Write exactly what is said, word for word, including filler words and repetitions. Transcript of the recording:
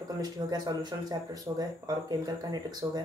Chemistry हो गया, solution chapters हो गए और केमिकल काइनेटिक्स हो गए।